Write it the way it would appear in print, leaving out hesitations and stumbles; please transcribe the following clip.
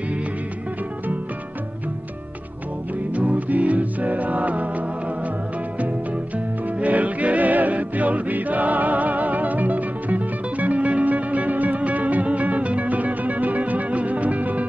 Como inútil será el quererte olvidar.